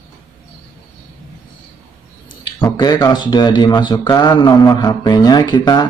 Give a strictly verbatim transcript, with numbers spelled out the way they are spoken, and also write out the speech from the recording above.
Oke, kalau sudah dimasukkan nomor H P-nya, kita